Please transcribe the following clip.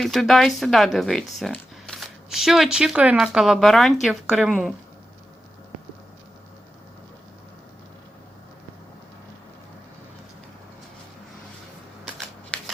І туди, і сюди дивитися. Що очікує на колаборантів в Криму?